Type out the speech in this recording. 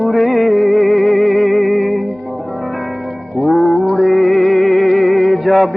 উড়ে উড়ে যাবে।